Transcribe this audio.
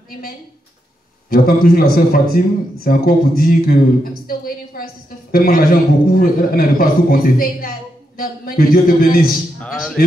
Amen. J'attends toujours la sœur Fatime. C'est encore pour dire que I'm still waiting for our sister tellement l'argent beaucoup, elle n'arrive pas à tout compter. Say that the money Que Dieu te bénisse. That she